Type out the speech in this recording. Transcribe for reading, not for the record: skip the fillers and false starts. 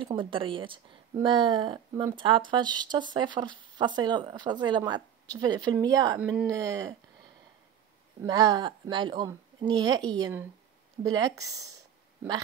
لكم الدريات ما متعاطفاش حتى 0 فاصلة في المية من مع الام نهائيا، بالعكس مع.